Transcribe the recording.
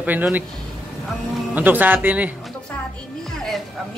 Indonik? Untuk saat ini? Untuk saat ini.